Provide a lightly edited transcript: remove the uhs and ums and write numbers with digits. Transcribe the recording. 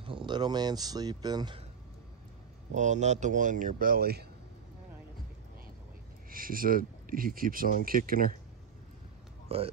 Little man sleeping. Well, not the one in your belly. She said he keeps on kicking her. But